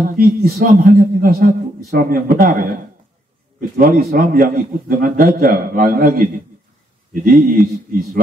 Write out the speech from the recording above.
Nanti Islam hanya tinggal satu, Islam yang benar ya. Kecuali Islam yang ikut dengan Dajjal, lain lagi nih. Jadi Islam.